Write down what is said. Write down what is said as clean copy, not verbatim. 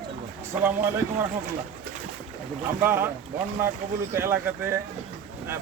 আসসালামু আলাইকুম রহমতুল্লাহ। আমরা বন্যা কবলিত এলাকাতে।